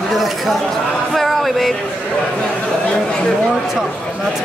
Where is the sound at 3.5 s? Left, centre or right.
Centre.